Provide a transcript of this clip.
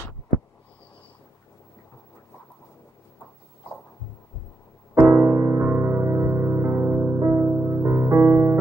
(no speech)